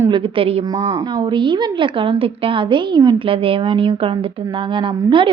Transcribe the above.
உங்களுக்கு தெரியுமா? நான் ஒரு ஈவெண்ட்டில் கலந்துக்கிட்டேன். அதே ஈவெண்ட்டில் தேவயானியும் கலந்துட்டு இருந்தாங்க. நான் முன்னாடி